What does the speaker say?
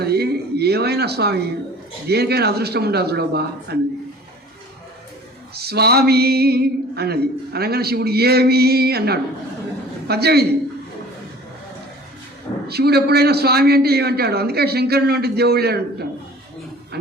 అది ఏమైనా స్వామి దేనికైనా అదృష్టం ఉండాలి చూడబ్బా అన్నది. స్వామి అన్నది. అనగానే శివుడు ఏమి అన్నాడు. పద్యం ఇది. శివుడు ఎప్పుడైనా స్వామి అంటే ఏమంటాడు? అందుకే శంకరుడు అంటే దేవుడు అంటాడు.